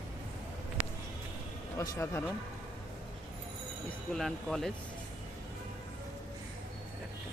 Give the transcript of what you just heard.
অসাধারণ school and college.